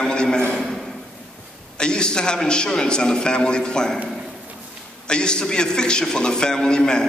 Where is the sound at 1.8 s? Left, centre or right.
Centre.